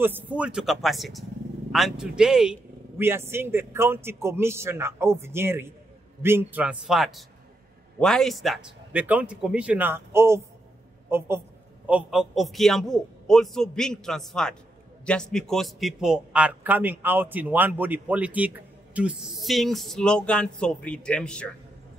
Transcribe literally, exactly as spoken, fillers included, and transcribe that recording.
Was full to capacity. And today, we are seeing the county commissioner of Nyeri being transferred. Why is that? The county commissioner of, of, of, of, of, of Kiambu also being transferred just because people are coming out in one body politic to sing slogans of redemption.